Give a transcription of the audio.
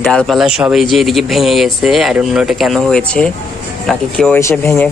ডালপালা সব এই যে এদিকে ভেঙে গেছে। I don't know এটা কেন হয়েছে, নাকি কেউ এসে ভেঙে।